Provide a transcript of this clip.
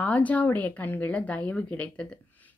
ராஜாவுடைய கண்களில் தயவு கிடைத்தது.